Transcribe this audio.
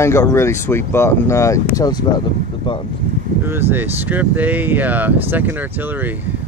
And got a really sweet button. Tell us about the button. It was a Script A 2nd Artillery.